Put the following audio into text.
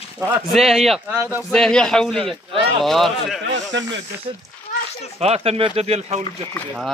زاهيه زاهيه حوليه. تبارك الله. ها المادة ديال الحولي ديال.